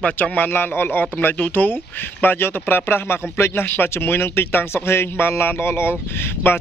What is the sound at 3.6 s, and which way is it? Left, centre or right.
Speech, left.